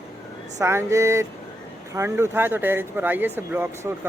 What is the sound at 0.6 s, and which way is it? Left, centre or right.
Speech, centre.